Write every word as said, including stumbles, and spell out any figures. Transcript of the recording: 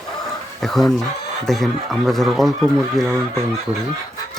এখন দেখেন, আমরা যারা অল্প মুরগি লালন পালন করি।